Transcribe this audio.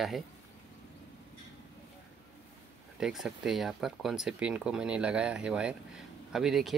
है। देख सकते हैं यहाँ पर कौन से पिन को मैंने लगाया है वायर। अभी देखिए।